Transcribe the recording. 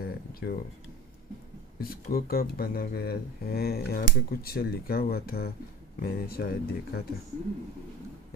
जो इसको कब बना गया है, यहाँ पे कुछ लिखा हुआ था, मैंने शायद देखा था।